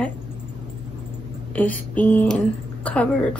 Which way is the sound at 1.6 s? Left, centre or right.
Centre.